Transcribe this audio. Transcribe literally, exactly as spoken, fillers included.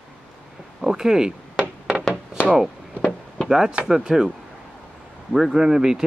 Okay, so that's the two. We're going to be taking.